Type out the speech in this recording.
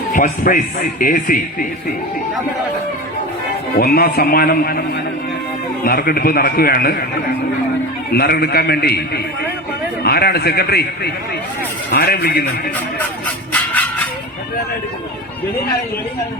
First prize AC, ഒന്നാം സമ്മാനം നറുക്കെടുപ്പ് നടക്കുകയാണ്. നറുക്കെടുക്കാൻ വേണ്ടി ആരാണ് സെക്രട്ടറി? ആരെ വിളിക്കുന്നത്?